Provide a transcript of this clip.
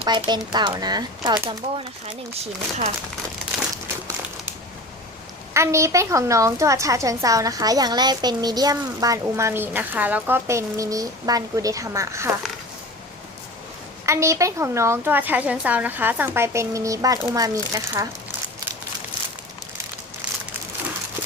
ไปเป็นเต่านะ เต่าจัมโบ้นะคะ1ชิ้นค่ะ อันนี้เป็นของน้องจังหวัดฉะเชิงเทรานะคะ อย่างแรกเป็น medium bun อูมามินะคะ แล้วก็เป็น mini bun กุเดทามะค่ะ อันนี้เป็นของน้องจังหวัดฉะเชิงเทรานะคะ สั่งไปเป็น mini bun อูมามินะคะ